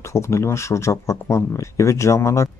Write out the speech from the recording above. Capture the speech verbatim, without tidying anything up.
թողնելու են շրջափակման մեջ։ Եվ այդ ժամանակ։